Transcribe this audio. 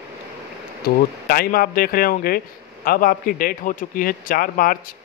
तो टाइम आप देख रहे होंगे, अब आपकी डेट हो चुकी है 4 मार्च।